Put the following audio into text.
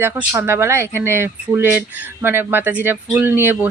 দেখো সন্ধ্যাবেলা এখানে ফুলের মানে মাতাজিরা ফুল নিয়ে।